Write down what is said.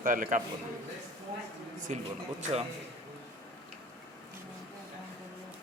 তাহলে কাটবো না, ছিলবো না, বুঝছো?